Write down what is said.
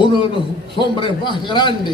Uno de los hombres más grandes.